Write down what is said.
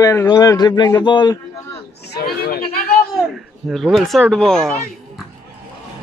Ruel dribbling the ball. Ruel serve the ball.